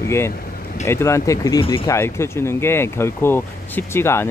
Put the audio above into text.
이게 애들한테 그립 이렇게 알려주는 게 결코 쉽지가 않은.